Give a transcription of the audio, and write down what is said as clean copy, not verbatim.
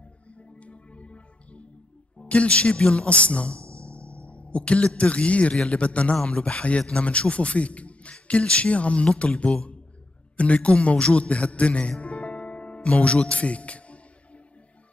كل شيء بينقصنا وكل التغيير يلي بدنا نعمله بحياتنا منشوفه فيك. كل شيء عم نطلبه إنه يكون موجود بهالدنيا موجود فيك.